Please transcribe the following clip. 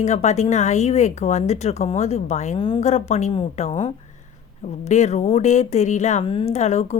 இங்கே பார்த்தீங்கன்னா ஹைவேக்கு வந்துட்டு இருக்கும் போது பயங்கர பனிமூட்டம், அப்படியே ரோடே தெரியல, அந்த அளவுக்கு.